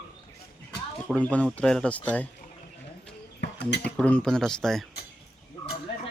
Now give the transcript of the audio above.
इकडून पण उतरायला रस्ता आहे आणि तिकडून पण रस्ता आहे.